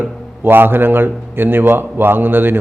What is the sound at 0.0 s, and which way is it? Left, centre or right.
A man's voice, right.